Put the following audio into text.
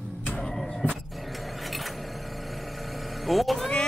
おお、すげ。